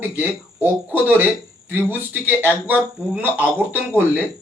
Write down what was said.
অক্ষ ধরে ত্রিভুজটিকে একবার পূর্ণ আবর্তন করলে।